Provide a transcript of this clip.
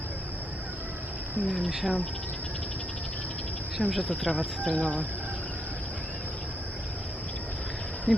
Nie, myślałam, że to trawa cytrynowa. Nie.